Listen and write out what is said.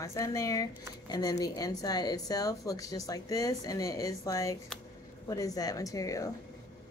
My son there. And then the inside itself looks just like this, and it is like, what is that material?